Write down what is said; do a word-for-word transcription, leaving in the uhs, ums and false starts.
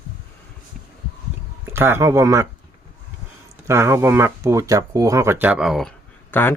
ถ้าเฮาบ่มัก ถ้าเฮาบ่มักปูจับคู่เฮาก็จับเอาการ